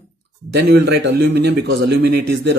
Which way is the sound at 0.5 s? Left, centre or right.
Right.